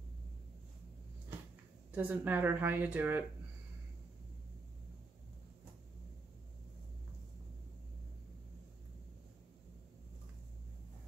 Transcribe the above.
Doesn't matter how you do it.